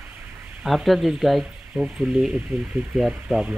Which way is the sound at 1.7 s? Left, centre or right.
Centre.